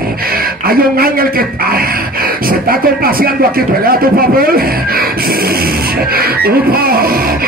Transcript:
Hay un ángel que se está complaciendo aquí. Pelea tu papel. Upa.